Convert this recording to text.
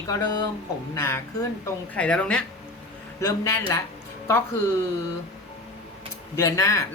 ก็เริ่มผมหนาขึ้นตรงไข่แล้วตรงเนี้ย เริ่มแน่นแล้ว ก็คือ เดือนหน้า